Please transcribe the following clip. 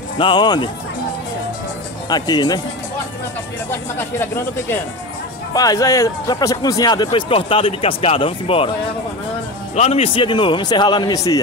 Na onde? Aqui, né? Gosta de macaxeira grande ou pequena? Paz, aí só pra ser cozinhada, depois cortada e de cascada. Vamos embora. Lá no Messias de novo, vamos encerrar lá no Messias.